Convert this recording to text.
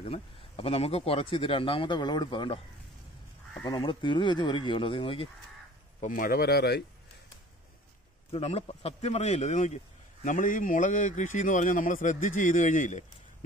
അപ്പം നമുക്ക് കുറച്ച് ഇത് രണ്ടാമത്തെ വിളവെടുപ്പാണ് കണ്ടോ. അപ്പം നമ്മൾ തിരുതി വെച്ച് പെറുക്കിയുണ്ടോ, ഇത് നോക്കി. അപ്പം മഴ വരാറായി. നമ്മൾ സത്യം പറഞ്ഞില്ലേ, ഇത് നോക്കി, നമ്മൾ ഈ മുളക് കൃഷി എന്ന് പറഞ്ഞാൽ നമ്മൾ ശ്രദ്ധിച്ച് ചെയ്ത് കഴിഞ്ഞില്ലേ.